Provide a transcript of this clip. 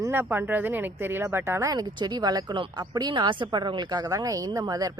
என்ன பண்ணுறதுன்னு எனக்கு தெரியல. பட் ஆனால் எனக்கு செடி வளர்க்கணும் அப்படின்னு ஆசைப்படுறவங்களுக்காக தாங்க இந்த மதர்.